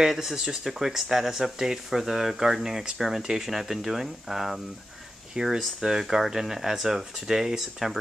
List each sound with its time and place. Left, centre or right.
0.1 s speech: centre